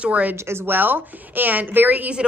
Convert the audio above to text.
Storage as well, and very easy to